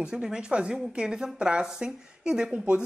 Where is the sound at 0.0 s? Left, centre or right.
Centre.